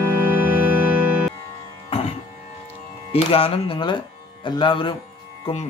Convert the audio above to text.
ഈ ഗാനം നിങ്ങൾ എല്ലാവർക്കും